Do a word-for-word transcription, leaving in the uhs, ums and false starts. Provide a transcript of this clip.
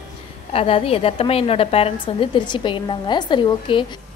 அதாவது எதார்த்தமாக என்னோடய பேரண்ட்ஸ் வந்து திருச்சி போயிருந்தாங்க. சரி ஓகே.